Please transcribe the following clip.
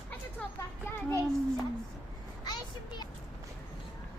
Hadi toprak, yer değiştireceğiz. Ay şimdi.